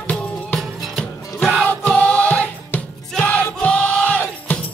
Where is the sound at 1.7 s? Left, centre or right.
Centre.